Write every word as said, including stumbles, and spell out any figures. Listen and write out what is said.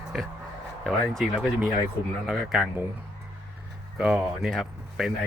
แต่ว่าจริงๆแล้วก็จะมีอะไรคลุมนะแล้วก็กางมุ้ง ก็นี่ครับเป็นไอ